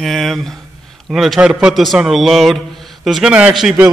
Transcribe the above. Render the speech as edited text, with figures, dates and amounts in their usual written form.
And I'm going to try to put this under load. There's going to actually be